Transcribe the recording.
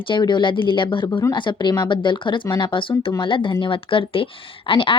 व्हिडिओला दिलेल्या भरभरून अशा प्रेमाबद्दल खरंच मनापासून तुम्हाला धन्यवाद करते. आणि.